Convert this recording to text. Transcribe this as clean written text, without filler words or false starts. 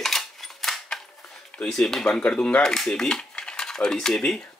तो इसे भी बंद कर दूंगा, इसे भी और इसे भी।